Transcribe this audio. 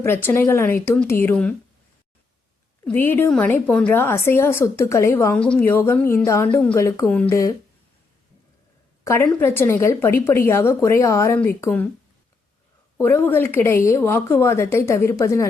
பிரச்சனைகள் அனைத்தும் தீரும். வீடு, மனை போன்ற அசையா சொத்துக்களை வாங்கும் யோகம் இந்த ஆண்டு உங்களுக்கு உண்டு. கடன் பிரச்சனைகள் படிப்படியாக குறைய ஆரம்பிக்கும். உறவுகளுக்கிடையே வாக்குவாதத்தை தவிர்ப்பது.